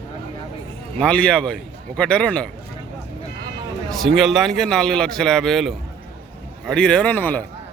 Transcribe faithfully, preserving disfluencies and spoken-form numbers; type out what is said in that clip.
నాలుగు యాభై. ఒకటే రెండు? సింగిల్ దానికి నాలుగు లక్షల యాభై వేలు. అడిగిరు ఎవరన్నా మళ్ళా?